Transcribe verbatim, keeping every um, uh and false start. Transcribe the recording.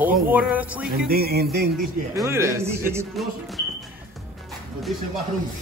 Cold water that's leaking? And then, and then this, yeah. Look at this. This it's you close it. But this is bathroom.